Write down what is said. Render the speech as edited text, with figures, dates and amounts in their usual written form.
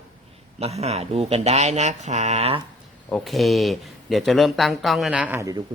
มาหาดูกันได้นะคะ โอเค เดี๋ยวจะเริ่มตั้งกล้องแล้วนะ อ่ะเดี๋ยวดู